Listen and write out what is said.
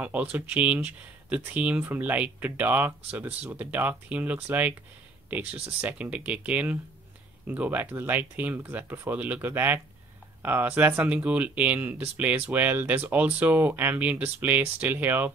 Also change the theme from light to dark. So this is what the dark theme looks like. Takes just a second to kick in. And go back to the light theme because I prefer the look of that. So that's something cool in display as well. There's also ambient display still here.